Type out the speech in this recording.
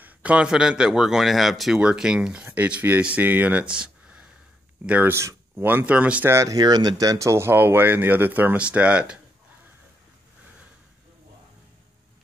Confident that we're going to have two working HVAC units. There's one thermostat here in the dental hallway and the other thermostat.